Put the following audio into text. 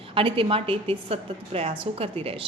અને તે માટે તે સતત પ્રયાસો કરતી રહે છે.